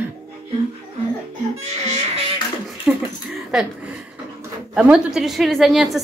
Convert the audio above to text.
Так, а мы тут решили заняться.